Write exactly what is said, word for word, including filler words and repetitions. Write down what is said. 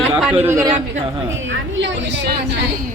दाखव रे जरा. हा, हा. एकोणीसशे.